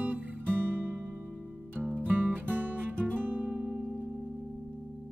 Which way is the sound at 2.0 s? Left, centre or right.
Right.